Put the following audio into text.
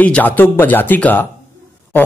এই জাতক বা জাতিকা।